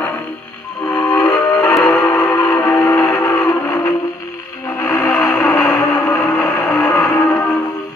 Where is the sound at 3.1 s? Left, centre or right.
Left.